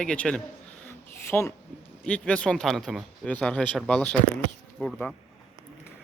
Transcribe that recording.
Geçelim. Son ilk ve son tanıtımı. Evet arkadaşlar, balık şarjımız burada.